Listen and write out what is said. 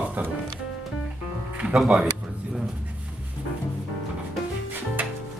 Второй. Добавить працівника.